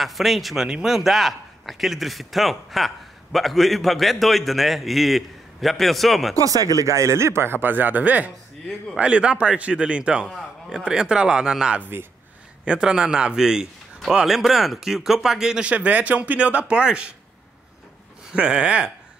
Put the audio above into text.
Na frente, mano, e mandar aquele driftão. Ha, bagulho é doido, né? E já pensou, mano? Consegue ligar ele ali pra rapaziada ver? Consigo. Vai ali, dá uma partida ali então. Vamos lá, vamos lá. Entra lá na nave. Entra na nave aí. Ó, lembrando que o que eu paguei no Chevette é um pneu da Porsche. É.